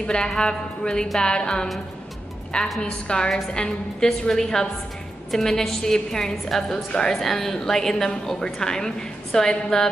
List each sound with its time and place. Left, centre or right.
0.0 s a woman's voice: centre
2.8 s a woman's voice: centre